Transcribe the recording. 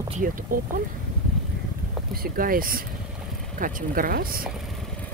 Not yet open. You see guys cutting grass.